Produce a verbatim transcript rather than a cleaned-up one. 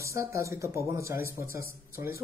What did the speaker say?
ବର୍ଷା, ତା ସହିତ ପବନ ଚାଳିଶ ପଚାଶ ଚାଳିଶ।